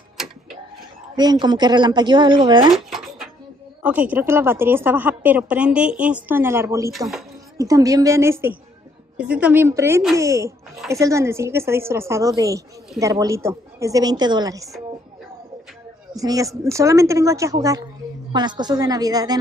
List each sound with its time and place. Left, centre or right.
1.1 s speech: centre
2.7 s a sound: centre
3.8 s a woman's voice: centre
16.2 s a woman's voice: centre